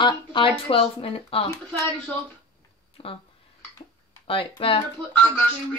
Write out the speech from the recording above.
I had 12 minutes. Oh. Keep the furnace up. Oh. Right, there. I'm gonna put some